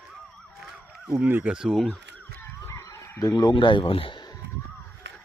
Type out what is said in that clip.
อุ้มนี่ก็สูง ดึงลงได้บ่เนี่ย